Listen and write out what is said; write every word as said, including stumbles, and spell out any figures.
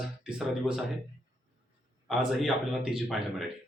तिसरा दिवस आहे. आजही आपल्याला तेजी पाहायला मिळाली.